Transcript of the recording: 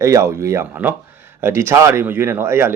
အဲ့ရကိုရွေးရမှာနော်။အဲဒီခြားဟာတွေမရွေးနဲ့နော်။အဲ့ရ။